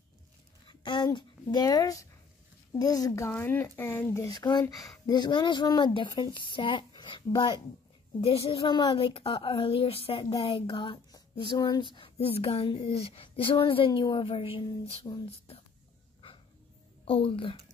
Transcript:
And there's this gun and this gun. This gun is from a different set, but this is from a earlier set that I got. This one's the newer version, and this one's the older.